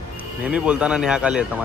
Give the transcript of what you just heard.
नेहमी बोलताना नेहा काले येतं.